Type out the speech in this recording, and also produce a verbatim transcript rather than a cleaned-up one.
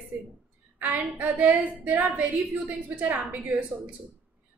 And uh, there is there are very few things which are ambiguous also.